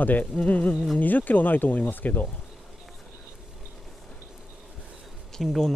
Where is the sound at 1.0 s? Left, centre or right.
Left.